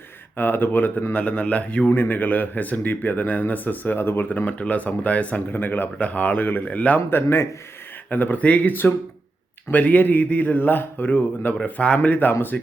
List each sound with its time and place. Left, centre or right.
0.3 s a man's voice: left
4.3 s speech: left
7.1 s a man's voice: left
8.1 s a man's voice: left